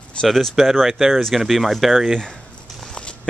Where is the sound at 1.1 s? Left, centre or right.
Centre.